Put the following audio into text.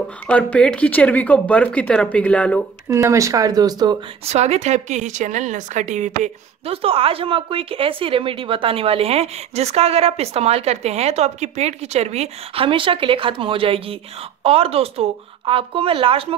और पेट की चर्बी को बर्फ की तरह पिघला लो। नमस्कार दोस्तों, स्वागत है आपके ही चैनल नुस्खा टीवी पे। दोस्तों आज हम आपको एक ऐसी रेमेडी बताने वाले हैं जिसका अगर आप इस्तेमाल करते हैं तो आपकी पेट की चर्बी हमेशा के लिए ख़त्म हो जाएगी। और दोस्तों आपको मैं लास्ट में